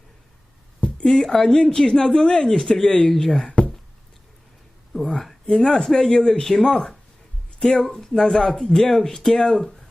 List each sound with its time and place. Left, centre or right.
1.0 s speech: centre
3.4 s a sound: left
5.0 s speech: centre
7.9 s speech: centre